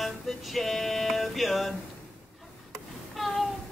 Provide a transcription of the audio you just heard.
The champion.